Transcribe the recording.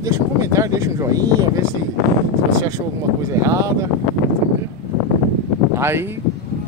Deixa um comentário, deixa um joinha, vê se você achou alguma coisa errada. Aí.